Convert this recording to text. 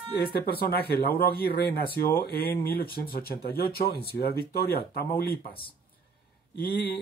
Este personaje, Lauro Aguirre, nació en 1888 en Ciudad Victoria, Tamaulipas. Y